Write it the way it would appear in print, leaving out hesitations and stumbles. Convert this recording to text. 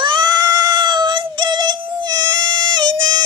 Wow! Ang galing niya!